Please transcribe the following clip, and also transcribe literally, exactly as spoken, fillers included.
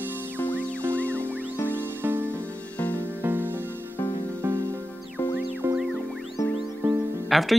After